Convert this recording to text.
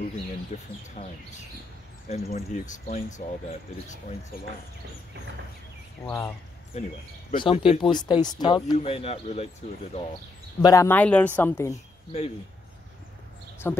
Moving in different times. And when he explains all that, it explains a lot. Wow. Anyway. But Some people stay stuck. You may not relate to it at all. But I might learn something. Maybe. Some